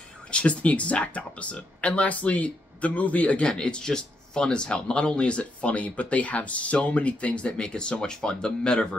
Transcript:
Which is the exact opposite. And lastly, the movie, again, it's just fun as hell. Not only is it funny, but they have so many things that make it so much fun. The metaverse.